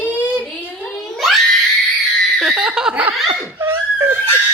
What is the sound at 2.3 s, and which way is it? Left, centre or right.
Giggle, centre.